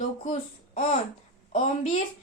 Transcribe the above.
9, 10, 11.